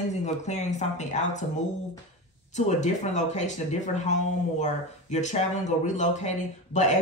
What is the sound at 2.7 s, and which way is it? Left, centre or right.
Speech, left.